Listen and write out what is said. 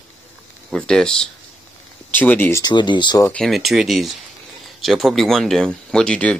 With this. Two of these, two of these. So I came with two of these. So you're probably wondering, what do you do with